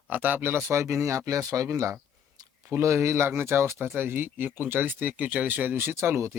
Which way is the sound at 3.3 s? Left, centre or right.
Right.